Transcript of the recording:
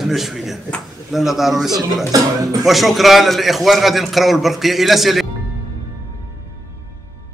شوية. لا لا ضروري سيدي الرئيس. وشكرا للاخوان، غادي نقراو البرقيه إلى سالي.